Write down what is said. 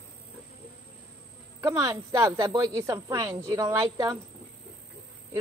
Come on, Stubbs. I bought you some friends. You don't like them? You